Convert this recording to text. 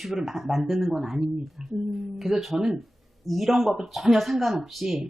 유튜브를 만드는 건 아닙니다. 그래서 저는 이런 거하고 전혀 상관없이.